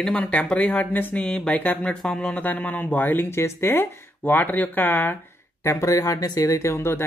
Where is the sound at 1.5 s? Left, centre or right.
Left.